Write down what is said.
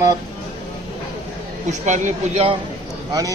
पुष्पांजली पूजा आणि.